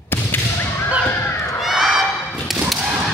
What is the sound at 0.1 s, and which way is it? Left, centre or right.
Whip, left.